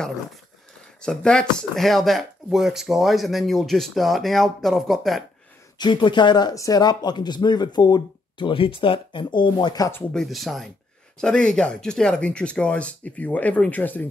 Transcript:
Cut it off. So that's how that works, guys. And then you'll just, now that I've got that duplicator set up, I can just move it forward till it hits that, and all my cuts will be the same. So there you go. Just out of interest, guys, if you were ever interested in